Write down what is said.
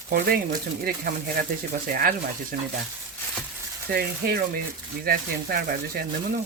골뱅이 무침 이렇게 한번 해가 드셔보세요. 아주 맛있습니다. 저희 헤일로 미자씨 영상을 봐주셔서 너무너무.